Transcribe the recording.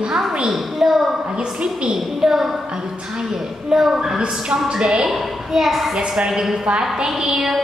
Hungry? No. Are you sleepy? No. Are you tired? No. Are you strong today? Yes. Yes, very good. Five. Thank you.